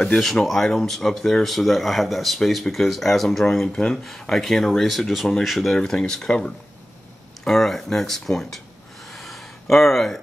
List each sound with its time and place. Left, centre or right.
0.2 s speech: centre
3.6 s speech: centre
5.8 s speech: centre
9.0 s a sound: centre